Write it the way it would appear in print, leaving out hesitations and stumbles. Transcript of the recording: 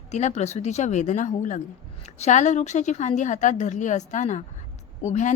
तिला प्रसूतीच्या वेदना होऊ लागल्या. शालवृक्षाची फांदी हातात धरली असताना उभ्याने.